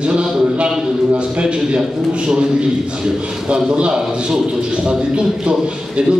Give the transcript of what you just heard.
Nell'ambito di una specie di abuso edilizio, quando là di sotto ci sta di tutto e non